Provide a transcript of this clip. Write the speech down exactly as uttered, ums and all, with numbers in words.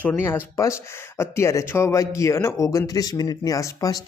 આસપાસ અત્યારે છ વાગ્યે અને ઓગણત્રીસ મિનિટની આસપાસ.